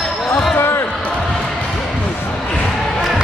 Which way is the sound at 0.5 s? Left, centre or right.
Left.